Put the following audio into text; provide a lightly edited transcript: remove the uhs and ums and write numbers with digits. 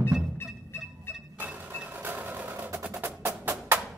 (no speech)